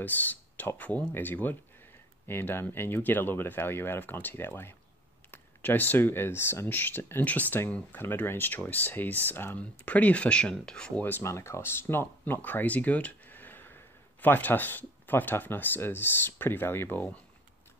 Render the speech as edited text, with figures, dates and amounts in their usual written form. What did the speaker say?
His top 4, as you would, and you'll get a little bit of value out of Gonti that way. Josu is an interesting kind of mid-range choice. He's pretty efficient for his mana cost. Not crazy good. 5 toughness is pretty valuable.